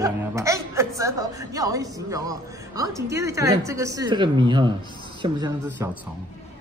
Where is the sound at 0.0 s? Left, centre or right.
Centre.